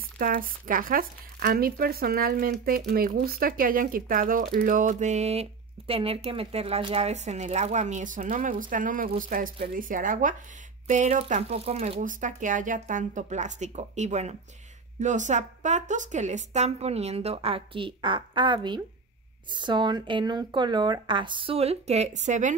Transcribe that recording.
Estas cajas. A mí personalmente me gusta que hayan quitado lo de tener que meter las llaves en el agua. A mí eso no me gusta, no me gusta desperdiciar agua, pero tampoco me gusta que haya tanto plástico. Y bueno, los zapatos que le están poniendo aquí a Abby son en un color azul que se ven.